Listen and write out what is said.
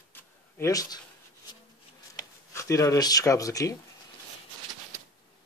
Este. Retirar estes cabos aqui.